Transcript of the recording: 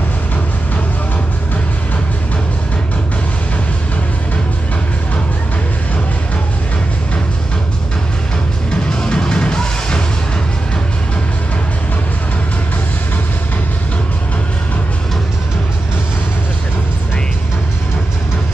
That shit's insane.